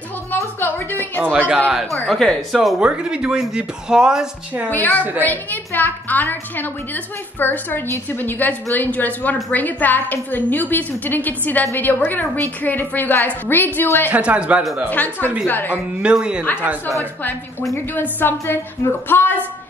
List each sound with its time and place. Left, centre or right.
0.6 s a woman's voice: left
1.2 s speech: centre
2.0 s speech: centre
2.8 s speech: centre
4.6 s a woman's voice: left
14.1 s speech: centre
14.9 s a woman's voice: left
15.7 s speech: centre
17.0 s a woman's voice: left